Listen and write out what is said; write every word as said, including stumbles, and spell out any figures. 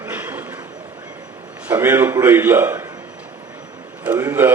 ಸಮಯನೂ ಕೂಡ ಇಲ್ಲ. ಅದರಿಂದ.